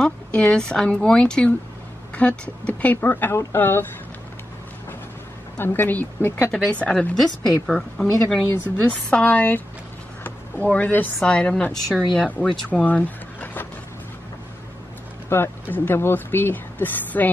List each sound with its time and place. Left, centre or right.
0.0 s a woman's voice: centre; by 3.8 s left
5.6 s speech: left
6.5 s a woman's voice: centre
8.9 s a woman's voice: centre
10.2 s a sound: centre
11.1 s a woman's voice: centre
15.2 s speech: left